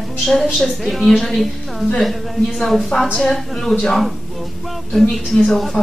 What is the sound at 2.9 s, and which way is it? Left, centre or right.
Speech, left.